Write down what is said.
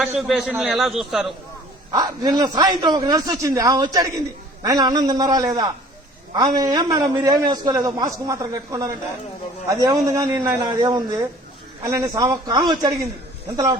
Positive పేషెంట్లను ఎలా చూస్తారు? నిన్న సాయంత్రం ఒక నర్సు వచ్చింది. ఆమె వచ్చి అడిగింది, నాయన అన్నం తిన్నారా లేదా? ఆమె ఏం మేడం మీరు ఏం వేసుకోలేదు, మాస్క్ మాత్రం కట్టుకున్నారంటే, అదేముంది కానీ నాయన అదేముంది అని అనేసి ఆమె వచ్చి అడిగింది. ఇంతలో.